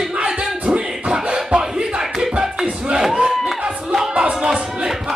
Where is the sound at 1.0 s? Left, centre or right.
Right.